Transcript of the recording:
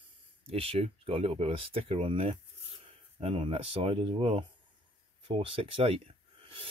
Issue. It's got a little bit of a sticker on there and on that side as well. 468.